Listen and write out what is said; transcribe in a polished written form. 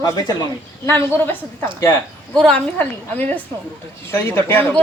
হ্যাঁ, বেচেল মামি। না, আমি গরু বেচতে দিতাম না। কে? গরু আমি খালি, আমি বেচবো। তাই তো টিয়া দাও।